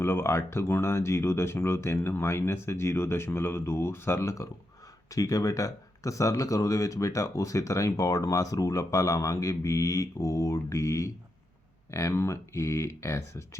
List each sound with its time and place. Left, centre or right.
0.0 s speech: left
5.1 s speech: left